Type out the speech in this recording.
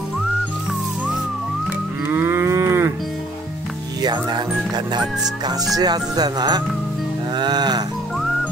いや、なんか懐かしい味だな。